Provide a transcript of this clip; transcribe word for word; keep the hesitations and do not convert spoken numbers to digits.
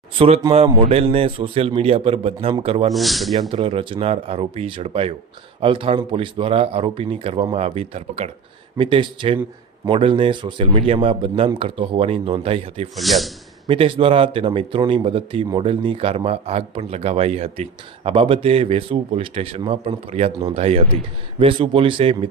સુરતમાં મોડેલને social media પર બદનામ કરવાનું ષડયંત્ર રચનાર આરોપી ઝડપાયો. અલથાણ પોલીસ દ્વારા આરોપીની કરવામાં આવી ધરપકડ. મિતેશ જૈન મોડેલને સોશિયલ મીડિયામાં બદનામ કરતો હોવાની નોંધાઈ હતી ફરિયાદ. મિતેશ દ્વારા તેના મિત્રોની મદદથી મોડેલની કારમાં આગ પણ લગાવાઈ હતી. આ બાબતે વેસુ પોલીસ સ્ટેશનમાં પણ ફરિયાદ નોંધાઈ હતી. વેસુ પોલીસે.